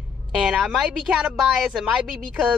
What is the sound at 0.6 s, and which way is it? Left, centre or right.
Speech, right.